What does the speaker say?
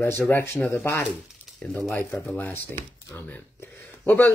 Resurrection of the body, and the life everlasting. Amen. Well, brothers